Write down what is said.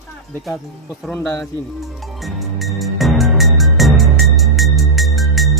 Dekat pos ronda sini.